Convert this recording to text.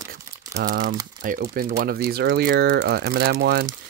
I opened one of these earlier, M&M one.